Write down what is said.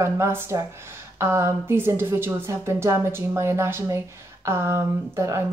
Grandmaster. These individuals have been damaging my anatomy that I'm